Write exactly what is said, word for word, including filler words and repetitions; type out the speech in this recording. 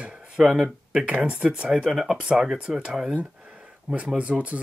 Für eine begrenzte Zeit eine Absage zu erteilen, um es mal so zu sagen.